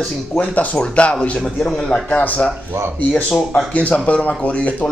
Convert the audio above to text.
50 soldados y se metieron en la casa. Wow. Y eso aquí en San Pedro de Macorís, esto.